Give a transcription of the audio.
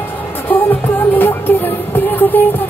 달콤한 꿈이었기를 빌고 빌다.